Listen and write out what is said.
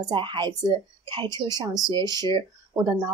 在孩子开车上学时，我的脑。